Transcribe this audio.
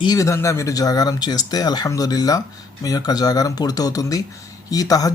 ఈ విధంగా మీరు జాగారం చేస్తే అల్హమ్దులిల్లా మీ యొక్క జాగారం పూర్తవుతుంది. ఈ.